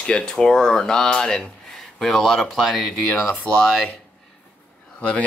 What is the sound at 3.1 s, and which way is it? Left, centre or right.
Speech, left.